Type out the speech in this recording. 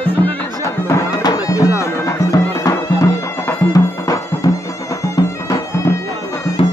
زونا للجنة عملنا كيران.